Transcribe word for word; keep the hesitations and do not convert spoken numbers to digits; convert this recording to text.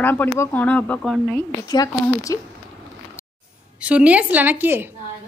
ଜଣାପଡ଼ିବ କ'ଣ ହେବ କ'ଣ ନାହିଁ, ଦେଖିବା କ'ଣ ହେଉଛି। ସୁନି ଆସିଲା ନା କିଏ?